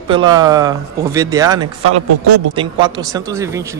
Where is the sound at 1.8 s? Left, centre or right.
Right.